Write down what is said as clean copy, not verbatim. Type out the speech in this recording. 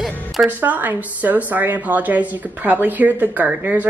First of all, I'm so sorry and apologize. You could probably hear the gardeners.